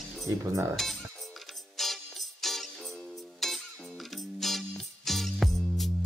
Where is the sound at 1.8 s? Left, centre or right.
Centre.